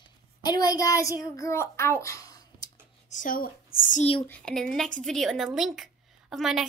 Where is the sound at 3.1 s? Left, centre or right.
Left.